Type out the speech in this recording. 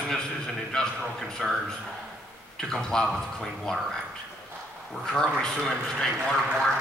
Businesses and industrial concerns to comply with the Clean Water Act. We're currently suing the State Water Board.